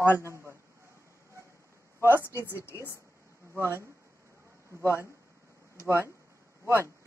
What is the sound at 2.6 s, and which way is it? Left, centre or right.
Speech, left.